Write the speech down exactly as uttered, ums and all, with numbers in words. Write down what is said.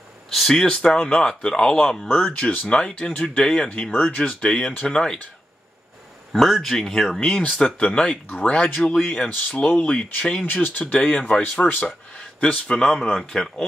Seest thou not that Allah merges night into day and He merges day into night? Merging here means that the night gradually and slowly changes to day and vice versa. This phenomenon can